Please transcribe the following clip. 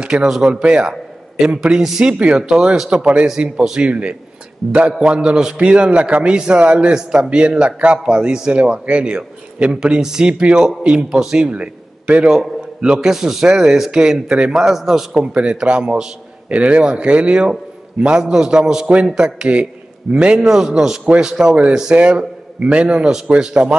Que nos golpea. En principio todo esto parece imposible. Cuando nos pidan la camisa, dales también la capa, dice el Evangelio. En principio imposible. Pero lo que sucede es que entre más nos compenetramos en el Evangelio, más nos damos cuenta que menos nos cuesta obedecer, menos nos cuesta amar.